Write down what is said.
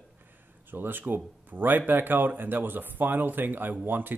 So let's go right back out, and that was the final thing I wanted.